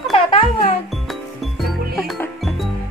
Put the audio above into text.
Tatawag. Sa pulis.